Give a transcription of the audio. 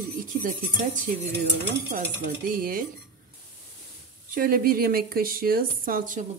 2 dakika çeviriyorum. Fazla değil. Şöyle bir yemek kaşığı salçamı